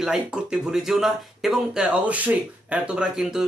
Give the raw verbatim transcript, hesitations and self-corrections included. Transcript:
Like করতে ভুলে যেও না এবং অবশ্যই তোমরা কিন্তু।